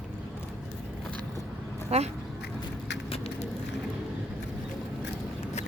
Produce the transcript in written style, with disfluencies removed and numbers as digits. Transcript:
ไป